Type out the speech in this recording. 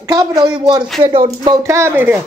Copper don't even want to spend no more time in here.